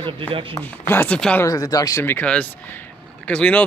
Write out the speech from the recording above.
Of deduction. That's the power of deduction because we know.